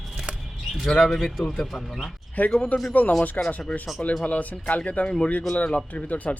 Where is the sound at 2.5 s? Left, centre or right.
Left.